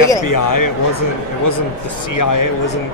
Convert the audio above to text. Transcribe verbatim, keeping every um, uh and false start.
F B I. It wasn't. It wasn't the C I A. It wasn't.